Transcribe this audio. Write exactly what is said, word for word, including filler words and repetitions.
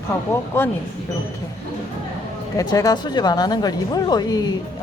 하고 꺼니 이렇게. 제가 수집 안 하는 걸 이불로 이.